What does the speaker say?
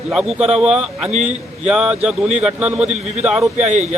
लागू करावा आणि या ज्या दोन्ही घटनांमधील विविध आरोपी आहे.